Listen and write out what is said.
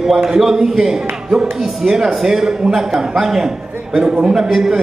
Cuando yo dije, yo quisiera hacer una campaña, pero con un ambiente de